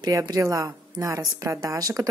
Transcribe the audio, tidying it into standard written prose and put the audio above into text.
Приобрела на распродаже,